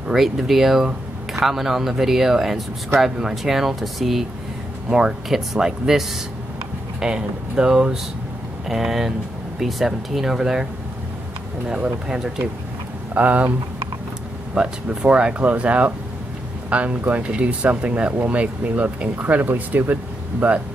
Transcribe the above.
Rate the video, comment on the video, and subscribe to my channel to see more kits like this, and those, and B-17 over there, and that little Panzer II. But before I close out, I'm going to do something that will make me look incredibly stupid, but